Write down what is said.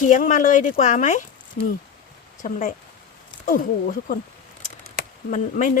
ขียงมาเลยดีกว่าไหมนี่ ชำแหละ โอ้โหทุกคน มันไม่